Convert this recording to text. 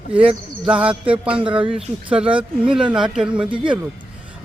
एक 10 ते 15-20 चलत मिलन हॉटेलमध्ये गेलो.